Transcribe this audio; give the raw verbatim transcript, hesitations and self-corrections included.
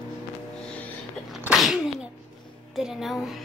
Didn't know.